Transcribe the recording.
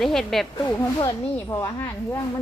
ได้เฮ็ดแบบตู้ของเพิ่นนี่เพราะว่าห้านเครื่องมัน